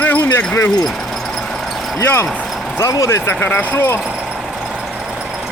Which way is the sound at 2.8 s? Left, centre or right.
Left.